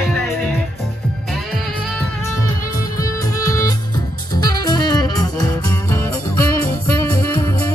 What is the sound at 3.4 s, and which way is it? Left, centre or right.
Music, centre.